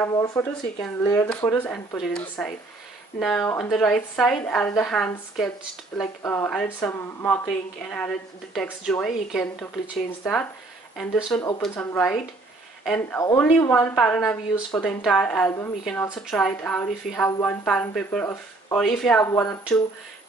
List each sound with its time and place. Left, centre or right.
0.0 s a woman's voice: centre